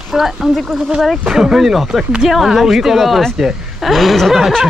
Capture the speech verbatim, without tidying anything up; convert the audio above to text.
Tohle, Honzíku, co to tady Promiň, no, tak děláš, mám dlouhý kolo vole. Prostě. Nemůžu zatáčet.